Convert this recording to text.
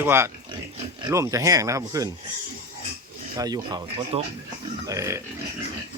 ว่า ลมจะแห้งนะครับเมื่อคืน พายุเข้าฝนตก